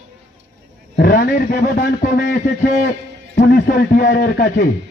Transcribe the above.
রানের ব্যবধান কমে এসেছে পুলিশ টিয়ারের কাছে।